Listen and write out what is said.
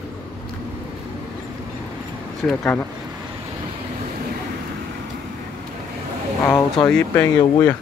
這一間啦。泡菜呢邊嘅會啊。